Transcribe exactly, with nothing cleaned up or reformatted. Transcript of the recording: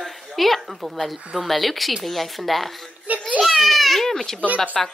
Ja, Bomba, Bomba Luxie ben jij vandaag. Ja, met je bomba pak.